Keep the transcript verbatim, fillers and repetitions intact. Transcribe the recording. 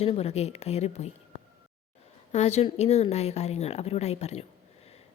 പുറകെ കയറിപ്പോയി. അർജുൻ ഇന്നുണ്ടായ കാര്യങ്ങൾ അവരോടായി പറഞ്ഞു.